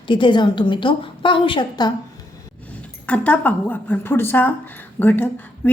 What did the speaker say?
तिथे जाऊन तुम्ही तो पाहू शकता. आता पाहू आपण पुढचा घटक.